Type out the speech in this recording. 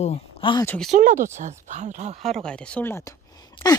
아, 저기 솔라도 하러 가야 돼. 솔라도.